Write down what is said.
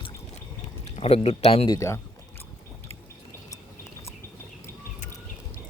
আর একটু টাইম দিতা।